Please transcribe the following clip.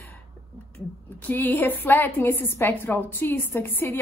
Que refletem esse espectro autista, que seria